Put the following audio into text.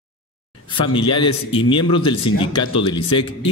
Familiares y miembros del sindicato del ISEC.